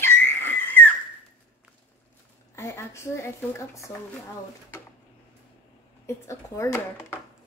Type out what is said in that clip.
I think I'm so loud. It's a corner.